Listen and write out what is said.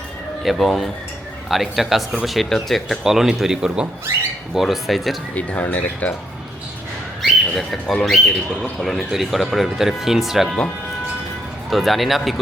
এবং আরেকটা কাজ করব, সেটা হচ্ছে একটা কলোনি তৈরি করব বড় সাইজের, এই ধরনের একটা, এইভাবে একটা কলোনি তৈরি করব। কলোনি তৈরি করার পর এর ভিতরে ফিন্স রাখবো। তো জানি না পিকু।